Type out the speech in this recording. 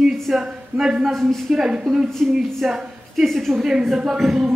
Навіть в нас в міській раді, коли оцінюється в 1000 гривень зарплата головного.